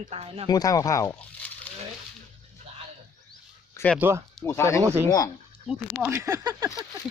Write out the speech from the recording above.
ตายนะ งูทางมะพร้าวแซ่บตัว งูสา แซ่บงูสิง ม่วง งูถึงมอง